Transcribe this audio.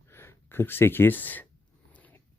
48.